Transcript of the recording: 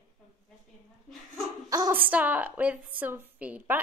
I'll start with some feedback.